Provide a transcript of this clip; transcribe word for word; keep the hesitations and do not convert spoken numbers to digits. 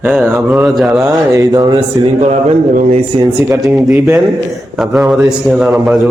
হ্যাঁ, আপনারা যারা এই ধরনের সিলিং করাবেন এবং এই সিএনসি কাটিং দিবেন, আপনারা আমাদের স্ক্রিনে দেওয়া নাম্বারে।